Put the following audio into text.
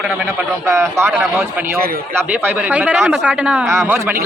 நம்ம என்ன பண்றோம், காட்டனை மர்ஜ் பண்ணியோ இல்லை அப்படியே ஃபைபர் ஃபைபரை நம்ம காட்டனா மர்ஜ் பண்ணி.